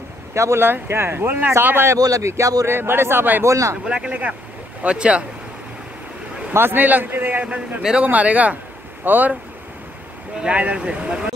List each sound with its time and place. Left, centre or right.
0.3 s speech: right
2.0 s speech: right
2.6 s speech: right
3.4 s speech: right
3.8 s speech: centre
6.5 s speech: right
7.4 s speech: centre
10.4 s speech: centre